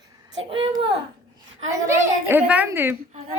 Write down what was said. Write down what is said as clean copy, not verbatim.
Çıkmıyor bu. Arkadaşlar Efendim.